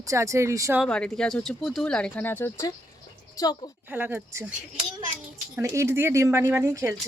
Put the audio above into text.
আছে ঋষভ, আর এদিকে আছে হচ্ছে পুতুল, আর এখানে আছে হচ্ছে চকো। খেলা খাচ্ছে, মানে ইট দিয়ে ডিম বানিয়ে বানিয়ে খেলছে।